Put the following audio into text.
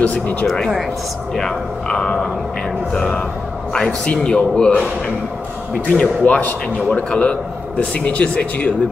Signature, right? Correct. Yeah, and I've seen your work, and between your gouache and your watercolor, the signature is actually a little